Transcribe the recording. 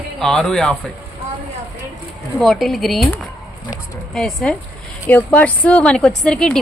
650. Bottle green. Next. Yes sir, yoke parts మనకి వచ్చేసరికి.